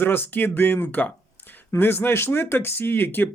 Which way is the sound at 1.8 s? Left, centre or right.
Left.